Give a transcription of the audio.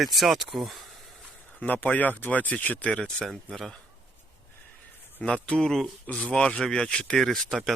Тридцятку на паях 24 центнера. На туру зважив я 415.